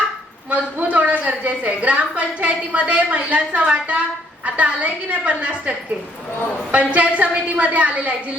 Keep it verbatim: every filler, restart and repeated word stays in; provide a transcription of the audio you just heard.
मजबूत होणं गरजेचं आहे. ग्रामपंचायतीमध्ये महिलांचा वाटा आता आलाय की नाही पन्नास टक्के? पंचायत समितीमध्ये आलेला आहे. जिल्हा.